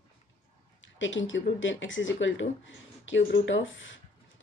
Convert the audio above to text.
Taking cube root, then x is equal to cube root of